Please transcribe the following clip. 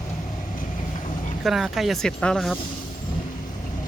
ก็นาใกล้จะเสร็จแล้วละครับ